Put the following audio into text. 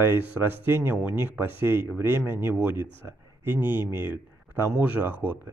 Из растения у них по сей время не водится и не имеют, к тому же, охоты.